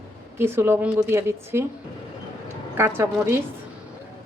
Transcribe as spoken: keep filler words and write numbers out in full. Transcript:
কিছু লবঙ্গ দিয়ে দিচ্ছি, কাঁচামরিচ।